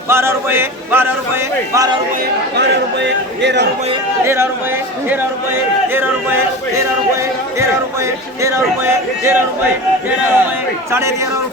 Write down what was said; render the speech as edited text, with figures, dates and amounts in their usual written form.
12 रुपये, 12 रुपये, 12 रुपये, 12 रुपये, 13 रुपये, 13 रुपये, 13 रुपये, 13 रुपये, 13 रुपये, 13 रुपये, 13 रुपये, 13 रुपये, 13 रुपये, 13.5.